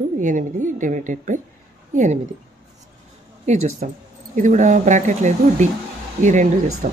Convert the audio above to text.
8 divided by 8. ఇది చూస్తాం. ఇది కూడా బ్రాకెట్ లేదు, డి. ఈ రెండు చేస్తాం.